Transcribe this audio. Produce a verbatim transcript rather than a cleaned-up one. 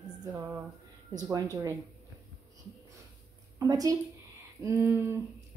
It's, uh, it's going to rain. પછી.